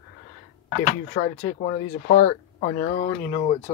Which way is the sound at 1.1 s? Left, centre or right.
Centre.